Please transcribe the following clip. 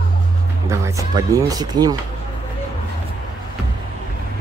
Давайте поднимемся к ним.